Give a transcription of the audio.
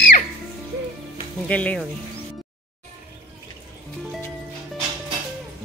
गिल्ली होगी।